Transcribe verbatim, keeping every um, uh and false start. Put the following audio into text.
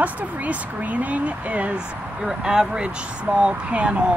Cost of rescreening is your average small panel.